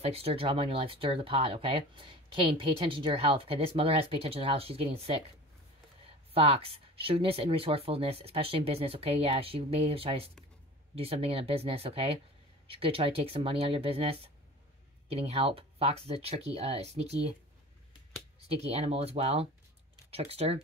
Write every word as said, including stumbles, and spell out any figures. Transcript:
Like, stir drama in your life, stir the pot, okay? Cane, pay attention to your health, okay? This mother has to pay attention to her health. She's getting sick. Fox, shrewdness and resourcefulness, especially in business, okay? Yeah, she may try to do something in a business, okay? She could try to take some money out of your business. Getting help. Fox is a tricky, uh, sneaky, sneaky animal as well. Trickster.